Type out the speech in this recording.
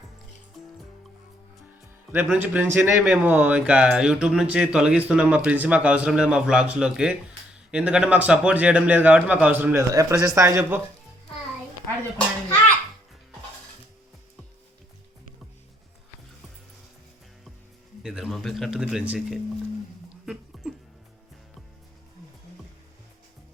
రేపు నుంచి ప్రిన్సీనే మేము ఇంకా యూట్యూబ్ నుంచి తొలగిస్తున్నాం. మా ప్రిన్సీ మాకు అవసరం లేదు మా వ్లాగ్స్లోకి, ఎందుకంటే మాకు సపోర్ట్ చేయడం లేదు కాబట్టి మాకు అవసరం లేదు. ఏ ప్రశస్త, హాయ్ చెప్పు. నిద్ర పంపించినట్టుంది ప్రిన్సీకి.